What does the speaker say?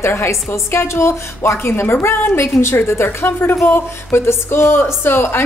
Their high school schedule, walking them around, making sure that they're comfortable with the school. So I'm